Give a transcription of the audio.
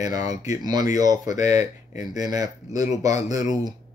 And get money off of that. And then after little by little,